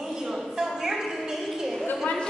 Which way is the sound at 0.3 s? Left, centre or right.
Centre.